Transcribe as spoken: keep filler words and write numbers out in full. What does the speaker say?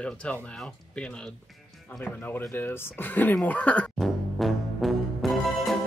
Hotel now, being a, I don't even know what it is anymore.